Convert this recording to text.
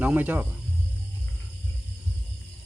น้องไม่ชอบเหรอ?